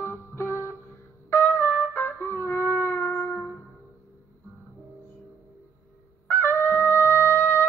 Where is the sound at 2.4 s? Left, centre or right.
Left.